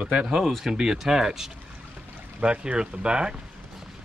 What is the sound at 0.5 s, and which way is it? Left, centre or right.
Speech, centre.